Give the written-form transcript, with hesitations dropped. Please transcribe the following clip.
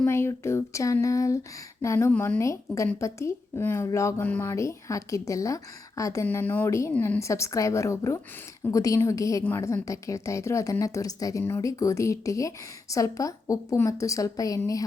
My YouTube channel. ನಾನು ಮೊನ್ನೆ ಗಣಪತಿ ವ್ಲಾಗನ್ನು ಮಾಡಿ ಹಾಕಿದ್ದೆಲ್ಲ, ಅದನ್ನು ನೋಡಿ ನನ್ನ ಸಬ್ಸ್ಕ್ರೈಬರ್ ಒಬ್ಬರು ಗುದಿಗಿನ ಹುಗ್ಗಿ ಹೇಗೆ ಮಾಡೋದು ಅಂತ ಕೇಳ್ತಾಯಿದ್ರು. ಅದನ್ನು ತೋರಿಸ್ತಾ ಇದ್ದೀನಿ ನೋಡಿ. ಗೋಧಿ ಹಿಟ್ಟಿಗೆ ಸ್ವಲ್ಪ ಉಪ್ಪು ಮತ್ತು ಸ್ವಲ್ಪ ಎಣ್ಣೆ.